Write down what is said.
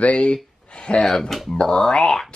They have brought.